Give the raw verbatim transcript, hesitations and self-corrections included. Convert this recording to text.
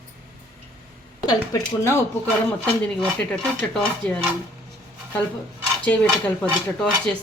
కలిపి పెట్టుకున్న ఉప్పు కారం మొత్తం దీనికి పట్టేటట్టు ఇట్లా టాస్ చేయాలండి. కలుపు చేయబెట్టి కలపద్దు, ఇట్లా టాస్ చేస్తే.